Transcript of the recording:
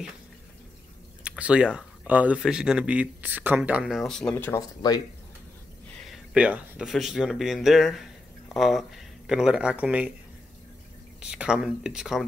So yeah, the fish is gonna be coming down now, so let me turn off the light. But yeah, the fish is gonna be in there. Gonna let it acclimate. It's calming.